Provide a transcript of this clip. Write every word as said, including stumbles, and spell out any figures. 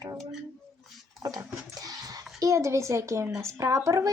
Правильно. Отак. І дивіться, який у нас прапор.